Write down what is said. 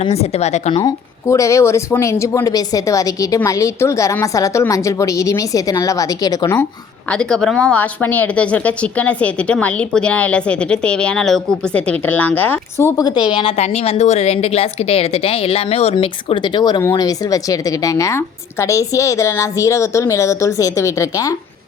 சேர்த்து வதக்கணும். கூடவே ஒரு ஸ்பூன் இஞ்சி பூண்டு பேஸ்ட் சேர்த்து வதக்கிட்டு மல்லித்தூள், கரம் மசாலா தூள், மஞ்சள் பொடி இதுவுமே சேர்த்து நல்லா வதக்கி எடுக்கணும். அதுக்கப்புறமா வாஷ் பண்ணி எடுத்து வச்சுருக்க சிக்கனை சேர்த்துட்டு மல்லி புதினா எல்லாம் சேர்த்துட்டு தேவையான அளவுக்கு உப்பு சேர்த்து விட்டுறலாங்க. சூப்புக்கு தேவையான தண்ணி வந்து ஒரு 2 கிளாஸ் கிட்டே எடுத்துட்டேன். எல்லாமே ஒரு மிக்ஸ் கொடுத்துட்டு ஒரு 3 விசில் வச்சு எடுத்துக்கிட்டேங்க. கடைசியாக இதில் நான் சீரகத்தூள், மிளகுத்தூள் சேர்த்து விட்டுருக்கேன்.